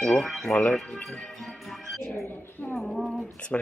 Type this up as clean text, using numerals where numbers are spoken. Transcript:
Oh, malay.